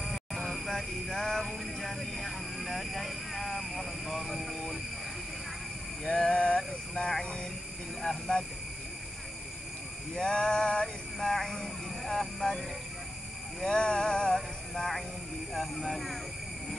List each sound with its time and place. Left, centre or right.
0.0 s vehicle: centre
0.7 s music: centre
1.4 s vehicle: centre
6.0 s a sound: left
6.9 s vehicle: left
10.1 s a sound: left
11.1 s vehicle: centre
13.7 s a sound: left
14.3 s music: centre
15.5 s speech: centre